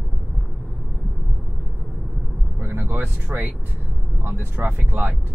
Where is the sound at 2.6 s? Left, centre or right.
Right.